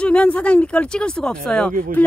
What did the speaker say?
주면 사장님 걸 찍을 수가 없어요. 네, 여기.